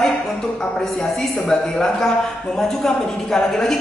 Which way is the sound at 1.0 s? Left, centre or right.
Centre.